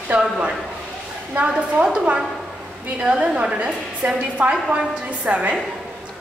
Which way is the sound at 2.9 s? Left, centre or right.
Right.